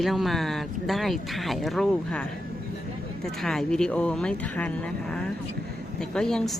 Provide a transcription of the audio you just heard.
เรามาได้ถ่ายรูปค่ะ แต่ถ่ายวิดีโอไม่ทันนะคะ แต่ก็ยัง